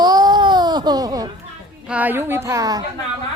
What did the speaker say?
พายุวิภา